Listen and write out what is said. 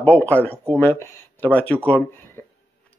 موقع الحكومة تبعت يوكون.